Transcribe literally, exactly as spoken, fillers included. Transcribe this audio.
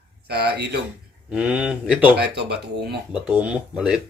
Sa ilog. Mm, ito. Saka ito, batumo. Bato mo, maliit.